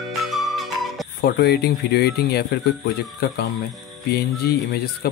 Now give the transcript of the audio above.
Photo editing, video editing या फिर कोई प्रोजेक्ट का काम में PNG images का।